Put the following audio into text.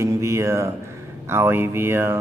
វាឲ្យវា។